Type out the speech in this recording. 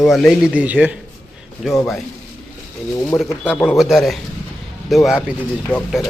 દવા લઈ લીધી છે. જો ભાઈ, એની ઉંમર કરતાં પણ વધારે દવા આપી દીધી છે ડૉક્ટરે.